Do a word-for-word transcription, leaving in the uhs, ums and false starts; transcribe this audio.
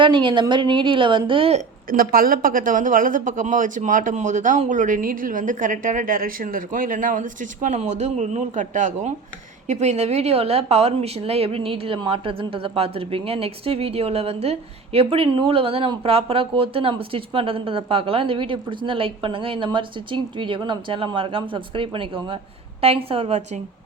நீங்கள் இந்த மாதிரி நீடியில் வந்து இந்த பள்ள பக்கத்தை வந்து வலது பக்கமாக வச்சு மாட்டும் போது தான் உங்களுடைய நீடில் வந்து கரெக்டான டைரெக்ஷனில் இருக்கும். இல்லைன்னா வந்து ஸ்டிச் பண்ணும் போது உங்களுக்கு நூல் கட் ஆகும். இப்போ இந்த வீடியோவில் பவர் மிஷினில் எப்படி நீடில் மாட்டுறதுன்றதை பார்த்துருப்பீங்க. நெக்ஸ்ட்டு வீடியோவில் வந்து எப்படி நூலை வந்து நம்ம ப்ராப்பராக கோர்த்து நம்ம ஸ்டிச் பண்ணுறதுன்றதை பார்க்கலாம். இந்த வீடியோ பிடிச்சிருந்தா லைக் பண்ணுங்கள். இந்த மாதிரி ஸ்டிச்சிங் வீடியோக்கு நம்ம சேனலை மறக்காமல் சப்ஸ்கிரைப் பண்ணிக்கோங்க. Thanks for வாட்சிங்.